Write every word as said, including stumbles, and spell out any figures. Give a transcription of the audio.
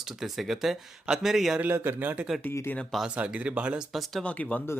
ಸ್ಪಷ್ಟತೆ ಸಿಗುತ್ತೆ. ಆದ್ಮೇಲೆ ಯಾರೆಲ್ಲ ಕರ್ನಾಟಕ ಟಿ ಇ ಟಿನ ಪಾಸ್ ಆಗಿದ್ರೆ ಬಹಳ ಸ್ಪಷ್ಟವಾಗಿ ಒಂದು.